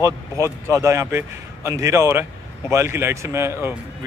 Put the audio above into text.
बहुत बहुत ज़्यादा यहाँ पे अंधेरा हो रहा है। मोबाइल की लाइट से मैं।